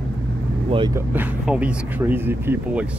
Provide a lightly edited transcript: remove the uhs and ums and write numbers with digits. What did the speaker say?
Like all these crazy people like